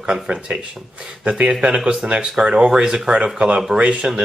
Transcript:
Confrontation. The Three of Pentacles, the next card over, is a card of collaboration.